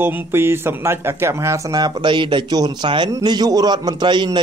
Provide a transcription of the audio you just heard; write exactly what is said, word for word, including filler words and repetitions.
មន៍ពីសម្ដេចអគ្គមហាសេនាបតីតេជោហ៊ុនសែន នាយករដ្ឋមន្ត្រីនៃ